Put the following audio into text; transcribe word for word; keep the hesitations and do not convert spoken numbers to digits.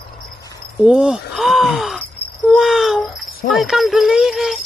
Oh, wow! I can't believe it.